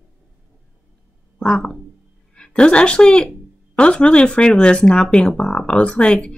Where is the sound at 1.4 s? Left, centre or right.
Centre.